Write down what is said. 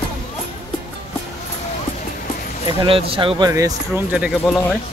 এখানে হচ্ছে সাগরপাড় rest room যেটাকে বলা হয়।